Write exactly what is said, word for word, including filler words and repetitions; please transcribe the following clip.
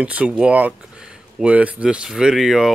To walk with this video.